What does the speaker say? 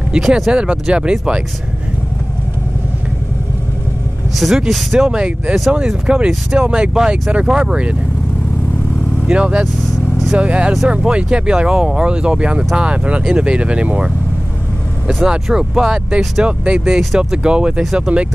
You can't say that about the Japanese bikes. Suzuki still make, some of these companies still make bikes that are carbureted. You know, that's, so at a certain point, you can't be like, oh, Harley's all behind the times, they're not innovative anymore. It's not true, but they still have to go with, they still have to make